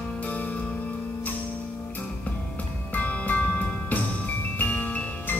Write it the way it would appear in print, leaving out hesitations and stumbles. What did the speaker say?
(no speech)